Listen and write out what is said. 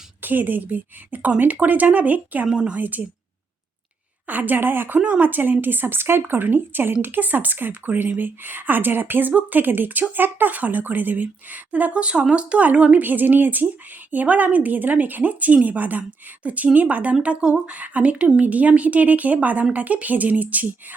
খেয়ে দেখবে, কমেন্ট করে জানাবে কেমন হয়েছে। আর যারা এখনও আমার চ্যানেলটি সাবস্ক্রাইব করনি, চ্যানেলটিকে সাবস্ক্রাইব করে নেবে। আর যারা ফেসবুক থেকে দেখছো, একটা ফলো করে দেবে। তো দেখো, সমস্ত আলু আমি ভেজে নিয়েছি। এবার আমি দিয়ে দিলাম এখানে চিনে বাদাম। তো চিনে বাদামটাকেও আমি একটু মিডিয়াম হিটে রেখে বাদামটাকে ভেজে নিচ্ছি।